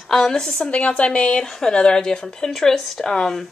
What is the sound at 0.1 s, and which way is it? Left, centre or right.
Speech, centre.